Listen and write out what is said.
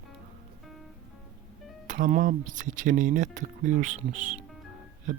Tamam seçeneğine tıklıyorsunuz. Ve